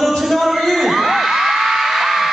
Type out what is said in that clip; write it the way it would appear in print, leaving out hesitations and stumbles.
Too loud for you.